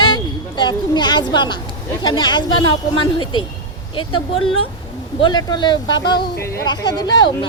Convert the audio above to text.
তা তুমি আসবা না, এখানে আসবা না অপমান হইতে। এই তো বললো, বলে টলে বাবাও রাখা দিল।